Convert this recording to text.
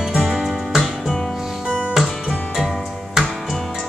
(no speech)